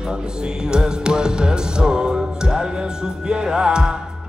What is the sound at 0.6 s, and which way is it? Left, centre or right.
Music, centre.